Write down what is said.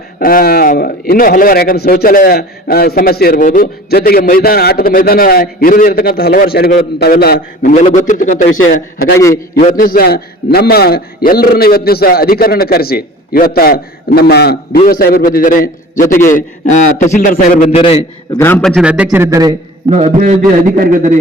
ಇನ್ನೂ ಹಲವಾರು, ಯಾಕಂದ್ರೆ ಶೌಚಾಲಯ ಸಮಸ್ಯೆ ಇರ್ಬೋದು, ಜೊತೆಗೆ ಮೈದಾನ, ಆಟದ ಮೈದಾನ ಇರದೇ ಇರತಕ್ಕಂಥ ಹಲವಾರು ಶಾಲೆಗಳು ತಾವೆಲ್ಲ ನಮಗೆಲ್ಲ ಗೊತ್ತಿರ್ತಕ್ಕಂಥ ವಿಷಯ. ಹಾಗಾಗಿ ಇವತ್ತಿನ ದಿವಸ ನಮ್ಮ ಎಲ್ಲರನ್ನ ಇವತ್ತಿನ ದಿವಸ ಅಧಿಕಾರನ ಕರೆಸಿ, ಇವತ್ತ ನಮ್ಮ BO ಸಾಹೇಬರು ಬಂದಿದ್ದಾರೆ, ಜೊತೆಗೆ ತಹಸೀಲ್ದಾರ್ ಸಾಹೇಬರು ಬಂದಿದ್ದಾರೆ, ಗ್ರಾಮ ಪಂಚಾಯತ್ ಅಧ್ಯಕ್ಷರಿದ್ದಾರೆ, ಇನ್ನು ಅಭಿವೃದ್ಧಿ ಅಧಿಕಾರಿಗಳಿದ್ದಾರೆ.